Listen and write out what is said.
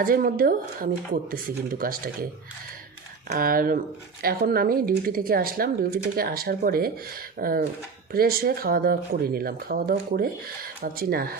কাজের মধ্যেও আমি করতেছি কিন্তু কাজটাকে। আর এখন আমি ডিউটি থেকে আসলাম। ডিউটি থেকে আসার পরে ফ্রেশ হয়ে খাওয়া দাওয়া করে নিলাম। খাওয়া দাওয়া করে ভাবছি না।